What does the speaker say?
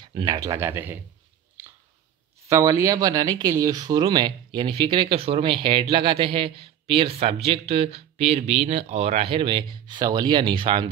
Not लगाते हैं। सवालिया बनाने के लिए शुरू में, यानी फ़िक्रे के शुरू में हैड लगाते हैं, फिर सब्जेक्ट, फिर बीन और आखिर में सवालिया निशान।